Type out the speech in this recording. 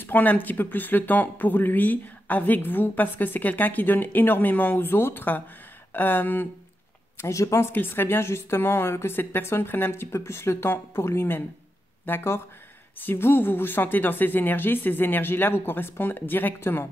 Prendre un petit peu plus le temps pour lui, avec vous, parce que c'est quelqu'un qui donne énormément aux autres. Et je pense qu'il serait bien justement que cette personne prenne un petit peu plus le temps pour lui-même. D'accord? Si vous, vous vous sentez dans ces énergies, ces énergies-là vous correspondent directement.